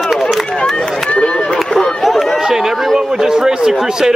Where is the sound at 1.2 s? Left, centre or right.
Left.